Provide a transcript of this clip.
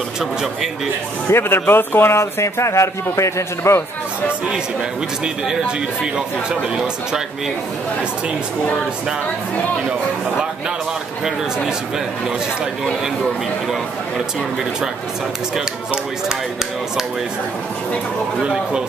The triple jump ended. Yeah, but they're both going on at the same time. How do people pay attention to both? It's easy, man. We just need the energy to feed off each other. You know, it's a track meet, it's team scored. It's not, you know, not a lot of competitors in each event. You know, it's just like doing an indoor meet, you know, on a 200-meter track. The schedule is always tight. You know, it's always really close.